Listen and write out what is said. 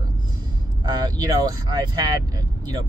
You know, I've had, you know,